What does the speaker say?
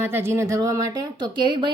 માતાજીને ધરવા માટે. તો કેવી બની?